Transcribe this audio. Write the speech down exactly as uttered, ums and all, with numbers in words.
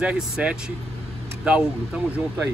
R sete da Uglo. Tamo junto aí.